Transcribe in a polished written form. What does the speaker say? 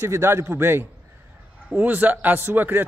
Criatividade para o bem. Usa a sua criatividade.